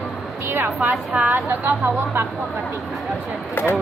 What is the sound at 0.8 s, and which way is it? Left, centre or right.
A woman's voice, right.